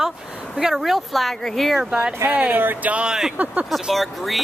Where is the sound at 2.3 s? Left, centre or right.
Right.